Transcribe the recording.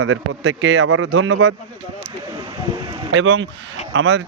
আপনাদের প্রত্যেককে আবারও ধন্যবাদ। এবং আমার।